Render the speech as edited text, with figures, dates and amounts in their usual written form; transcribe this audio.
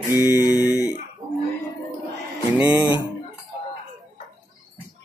Ini.